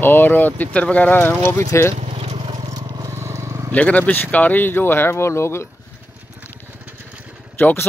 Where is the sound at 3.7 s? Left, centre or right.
Left.